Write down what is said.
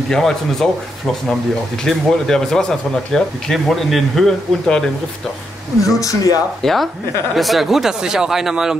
Die haben halt so eine Saugflossen, haben die auch. Die kleben wohl, der Sebastian hat von erklärt, die kleben wohl in den Höhlen unter dem Riffdach. Und lutschen die ab. Ja? Das ist ja gut, dass sich auch einer mal um